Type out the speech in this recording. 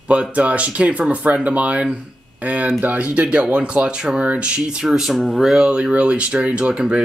But she came from a friend of mine, and he did get one clutch from her, and she threw some really, really strange looking